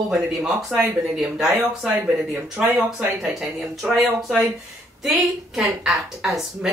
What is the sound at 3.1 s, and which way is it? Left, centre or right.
A woman's voice, centre.